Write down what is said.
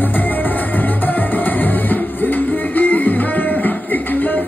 जिंदगी है एक।